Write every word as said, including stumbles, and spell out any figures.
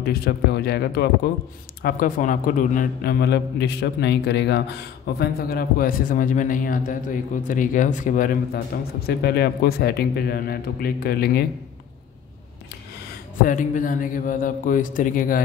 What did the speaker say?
Disturb पे हो जाएगा, तो आपको आपका फ़ोन आपको do not मतलब डिस्टर्ब नहीं करेगा। और फ्रेंड्स, अगर आपको ऐसे समझ में नहीं आता है तो एक और तरीका है, उसके बारे में बताता हूँ। सबसे पहले आपको सेटिंग पे जाना है, तो क्लिक कर लेंगे। सेटिंग पे जाने के बाद आपको इस तरीके का।